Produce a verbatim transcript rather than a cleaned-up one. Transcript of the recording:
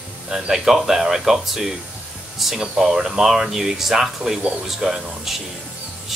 And I got there, I got to Singapore, and Amara knew exactly what was going on. She.